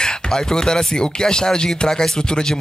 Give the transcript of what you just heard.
Aí perguntaram assim, o que acharam de entrar com a estrutura de